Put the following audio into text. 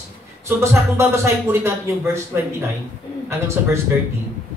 So kung babasahin po ulit natin yung verse 29 hanggang sa verse 30.